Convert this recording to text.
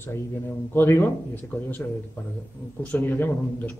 Ahí viene un código y ese código es para un curso de iniciación con un descuento.